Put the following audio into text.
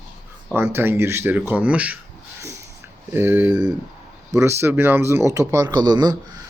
Anten girişleri konmuş. Burası binamızın otopark alanı.